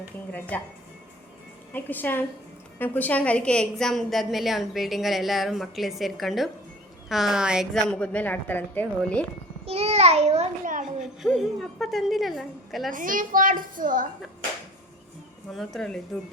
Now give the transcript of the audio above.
ಹಿಂಗೆ ರಜಾ. ಹಾಯ್ ಕುಶಾಂಕ್. ನಮ್ಮ ಕುಶಾಂಕ್ ಅದಕ್ಕೆ ಎಕ್ಸಾಮ್ ಮುಗ್ದಾದ್ಮೇಲೆ ಅವ್ನ ಬಿಲ್ಡಿಂಗಲ್ಲಿ ಎಲ್ಲರೂ ಮಕ್ಕಳೇ ಸೇರ್ಕೊಂಡು ಎಕ್ಸಾಮ್ ಮುಗಿದ್ಮೇಲೆ ಆಡ್ತಾರಂತೆ ಹೋಲಿ. ಇಲ್ಲ, ಇವಾಗಲೇ ಆಡ್ಬೇಕು. ಅಪ್ಪ ತಂದಿಲ್ಲಲ್ಲ ಕಲರ್ಸ್. ನೀನು ಕೊಡ್ಸು. ನನ್ನ ಹತ್ರ ಅಲ್ಲಿ ದುಡ್ಡು.